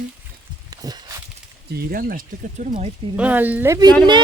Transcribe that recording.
തീരാ നഷ്ടക്കച്ചവടമായി തീരുന്നു. അല്ല പിന്നെ.